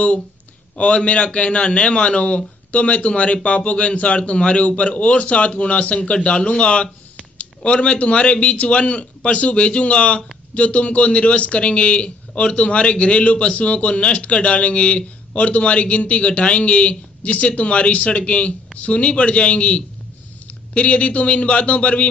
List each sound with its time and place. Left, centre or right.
0.7 s a man's voice: left
6.3 s a man's voice: left